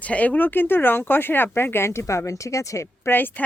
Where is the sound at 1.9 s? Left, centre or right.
Left.